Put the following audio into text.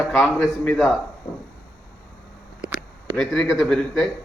కాంగ్రెస్ మీద వ్యతిరేకత పెరిగితే.